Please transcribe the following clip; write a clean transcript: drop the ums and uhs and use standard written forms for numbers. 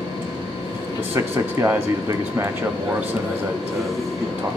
The 6'6" guy, is he the biggest matchup, Morrison? Is that, talk